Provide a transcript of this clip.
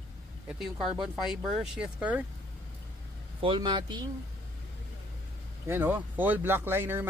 Ito yung carbon fiber shifter. Full matting. Yan oh, full black liner.